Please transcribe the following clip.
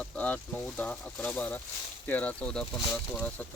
8, 9, 10, 11, 12, 13, 14, 15, 16, 17.